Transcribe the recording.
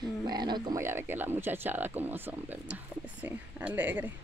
Bueno, como ya ve que la muchachada como son, ¿verdad? Pues sí, alegre.